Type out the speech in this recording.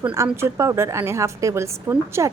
आमचूर powder आणि half table spoon chaat.